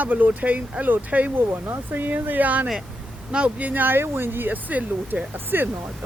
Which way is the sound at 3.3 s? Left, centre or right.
Right.